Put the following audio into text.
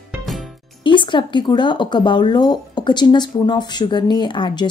ఈ స్క్రబ్కి కూడా ఒక బౌల్లో ఒక చిన్న స్పూన్ ఆఫ్ షుగర్ని యాడ్.